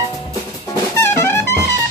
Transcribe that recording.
(no speech)